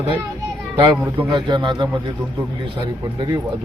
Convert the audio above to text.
आहे. टाळ मृदुंगाच्या नादामध्ये दुमदुमली सारी पंढरी. वाजू.